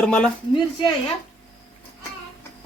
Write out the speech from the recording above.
मला. मिरची आहे या.